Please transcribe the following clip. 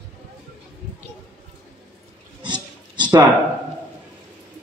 Start.